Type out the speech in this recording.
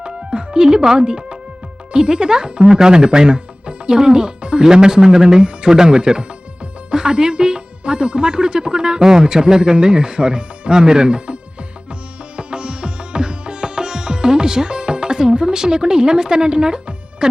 ఇల్లు బాగుంది, ఇదే కదా? కాదండి, పైన. ఎవరండి? ఇల్లు అమ్మేస్తున్నాం కదండి, చూడ్డానికి వచ్చారు. అదేమిటి, మాతో ఒక మాట కూడా చెప్పకుండా? ఓ, చెప్పలేదు కండి, సారీ. మీరండి. ఏంటి ఉషా, అసలు ఇన్ఫర్మేషన్ లేకుండా ఇల్లు అమ్మేస్తానంటున్నాడు?